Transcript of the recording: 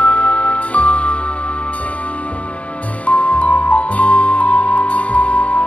(no speech)